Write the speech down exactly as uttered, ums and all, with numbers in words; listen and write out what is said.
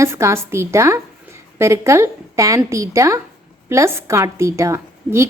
Cos theta பெருக்கல் tan theta plus cot theta.